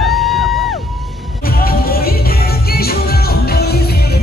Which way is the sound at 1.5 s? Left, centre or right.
Left.